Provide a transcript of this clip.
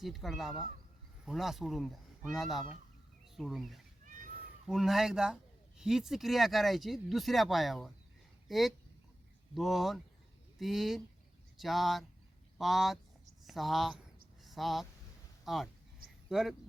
सीटकडे दाबा, पुन्हा सोडून द्या, पुन्हा दाबा, सोडून द्या. पुन्हा एकदा हीच क्रिया करायची दुसऱ्या पायावर. 1, 2, 3, 4, 5, 6, 7, 8. तर.